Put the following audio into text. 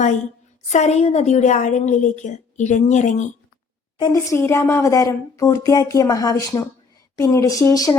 സരയൂ നദിയുടെ ആഴങ്ങളിലേക്ക് ഇഴഞ്ഞിറങ്ങി. തന്റെ ശ്രീരാമാവതാരം പൂർത്തിയാക്കിയ മഹാവിഷ്ണു പിന്നീട് ശേഷ.